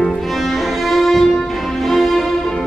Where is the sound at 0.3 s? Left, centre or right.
Centre.